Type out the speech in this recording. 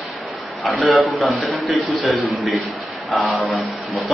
అట్లా కాకుండా అంతకంటే ఎక్కువ సైజు ఉండి మొత్తం.